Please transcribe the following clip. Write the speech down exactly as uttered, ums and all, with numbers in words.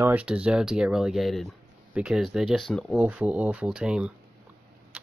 Norwich deserve to get relegated because they're just an awful, awful team.